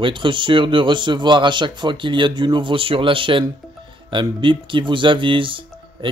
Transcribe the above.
Pour être sûr de recevoir à chaque fois qu'il y a du nouveau sur la chaîne, un bip qui vous avise.